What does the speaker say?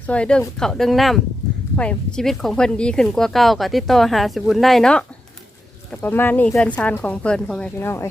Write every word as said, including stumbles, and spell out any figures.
ช่วยเรื่องเขาวเรื่องน้ำ ให้ชีวิตของเพิ่นดีขึ้นกว่าเก่าก็ติดต่อหาสบุญได้เนาะ ก็ประมาณนี้เฮือนชานของเพิ่นพ่อแม่พี่น้องเอ้ย